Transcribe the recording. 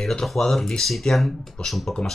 El otro jugador, Lee Sitian, pues un poco más